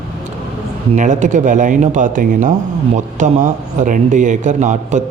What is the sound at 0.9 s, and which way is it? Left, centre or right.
Speech, right.